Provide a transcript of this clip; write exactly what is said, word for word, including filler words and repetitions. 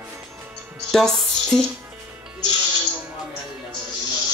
Dusty.